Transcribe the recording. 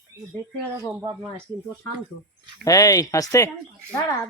দেখতে এরকম বদমাশ কিন্তু শান্ত। এই আস্তে। দাঁড়া।